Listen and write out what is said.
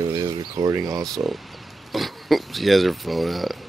Is recording also. She has her phone out.